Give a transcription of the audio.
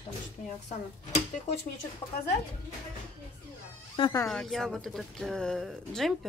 Там что меня Оксана. Ты хочешь мне что-то показать? И я вот этот джемпер.